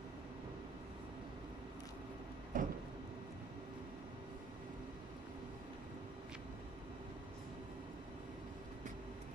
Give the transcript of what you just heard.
(no speech)